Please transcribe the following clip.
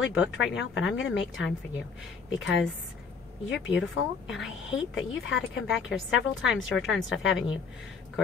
Booked right now, but I'm going to make time for you because you're beautiful, and I hate that you've had to come back here several times to return stuff, haven't you?